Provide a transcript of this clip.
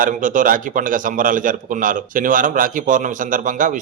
కార్మికులతో రాఖీ పండుగ సంబరాలు జరుపుకున్నారు. శనివారం రాఖీ పౌర్ణమి సందర్భంగా.